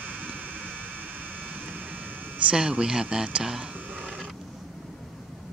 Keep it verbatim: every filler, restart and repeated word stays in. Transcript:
So we have that, uh,